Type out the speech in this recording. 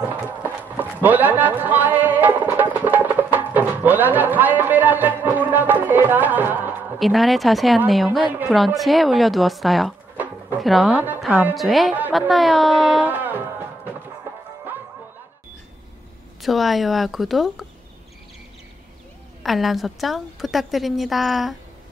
बोला ना खाए, बोला ना खाए मेरा लट्टू न पेड़ा। 이날의 자세한 내용은 브런치에 올려두었어요. 그럼 다음 주에 만나요. 좋아요와 구독, 알람 설정 부탁드립니다.